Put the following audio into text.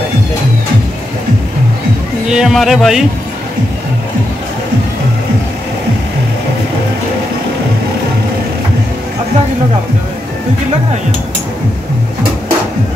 ये हमारे भाई। आधा किलो कर दे, 2 किलो कराई है।